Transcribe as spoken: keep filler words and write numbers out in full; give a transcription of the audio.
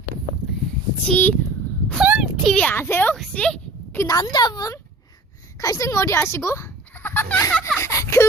지훈 티비 아세요 혹시? 그 남자분 갈색 머리 하시고. 그.